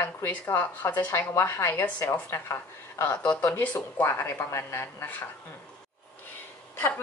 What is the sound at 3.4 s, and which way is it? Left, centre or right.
Speech, left.